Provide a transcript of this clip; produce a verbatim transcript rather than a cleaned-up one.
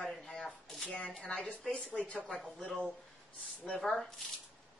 Cut it in half again, and I just basically took like a little sliver.